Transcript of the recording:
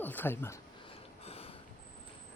Alzheimer.